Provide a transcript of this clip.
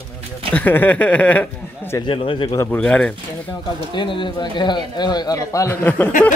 Si el hielo no dice cosas vulgares. Que no tengo calcetines, dice, para que eso arroparlo.